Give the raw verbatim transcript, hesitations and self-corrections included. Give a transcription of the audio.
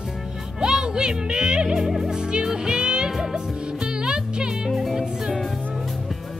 Oh, we missed you. Here's the love cat song.